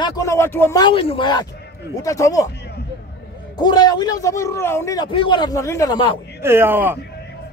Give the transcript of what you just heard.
Ako na watu wa mawe nyuma yake, utatoboa. Kura ya William Samoei Ruto raundi inapigwa na tunalinda na mawe. Eh, hawa.